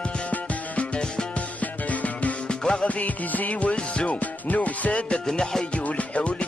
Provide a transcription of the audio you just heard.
Aql-aɣ di Tizi Wezzu, nusa-d ad neḥyu lefḥul.